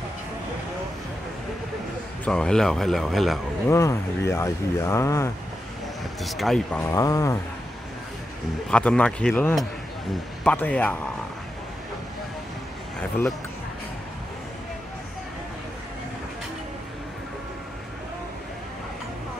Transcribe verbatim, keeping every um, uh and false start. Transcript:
So, hello, hello, hello. We are here at the Sky Bar in Pratumnak Hill in Pattaya. Have a look.